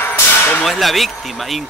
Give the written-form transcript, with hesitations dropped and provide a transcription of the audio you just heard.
Como es la víctima.